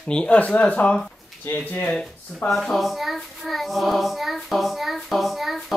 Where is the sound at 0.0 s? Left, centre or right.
Centre.